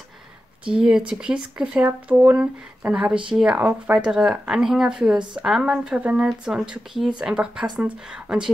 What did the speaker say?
die türkis gefärbt wurden. Dann habe ich hier auch weitere Anhänger fürs Armband verwendet, so in Türkis, einfach passend. Und hier